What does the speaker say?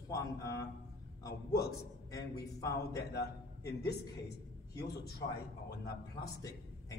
Huang works, and we found that in this case, he also tried on plastic.